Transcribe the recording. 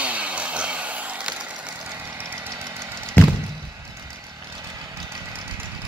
(no speech)